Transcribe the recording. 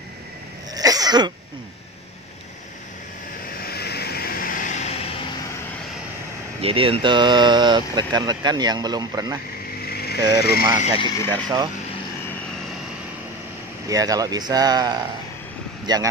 Jadi untuk rekan-rekan yang belum pernah ke Rumah Sakit Soedarso, ya kalau bisa jangan.